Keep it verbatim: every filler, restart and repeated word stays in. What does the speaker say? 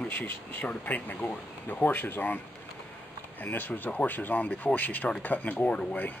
She started painting the gourd, the horses on, and this was the horses on before she started cutting the gourd away.